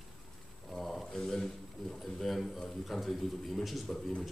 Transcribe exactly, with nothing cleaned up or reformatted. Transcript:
Uh, and then, you know, and then uh, you can't really do the images, but the images.